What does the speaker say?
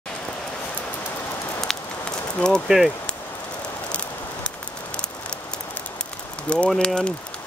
Okay. Going in.